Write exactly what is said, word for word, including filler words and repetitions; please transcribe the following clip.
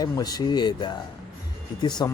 म्हशी आहे त्या, किती.